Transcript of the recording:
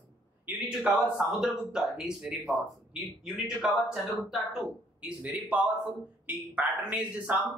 You need to cover Samudragupta, he is very powerful. You need to cover Chandragupta too, he is very powerful. He patronized some.